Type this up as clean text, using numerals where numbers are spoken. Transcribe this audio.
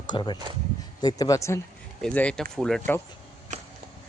করবেন। দেখতে পাচ্ছেন এই যে এটা ফুলের টব।